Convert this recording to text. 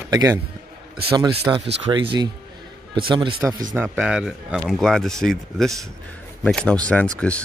Again, some of the stuff is crazy, but some of the stuff is not bad. I'm glad to see this makes no sense because